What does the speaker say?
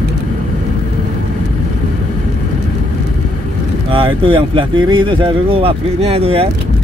Nah, itu yang belah kiri itu saya dulu pabriknya itu ya.